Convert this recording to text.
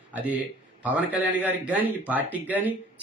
అది పవన్ కళ్యాణ్ గారికి కానీ, ఈ పార్టీకి కానీ.